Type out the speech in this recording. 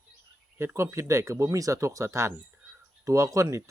เฮ็ดความผิดได้ก็บ่มีสะทกสะท้าน ตั๋วคนนี่